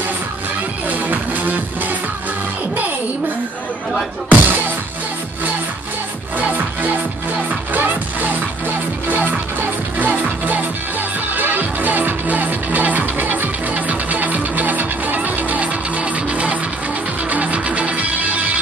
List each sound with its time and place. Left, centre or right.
0.8 s music: right
4.3 s music: right
6.3 s music: right